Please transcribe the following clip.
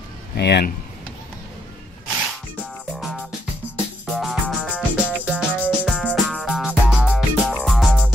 Ayan.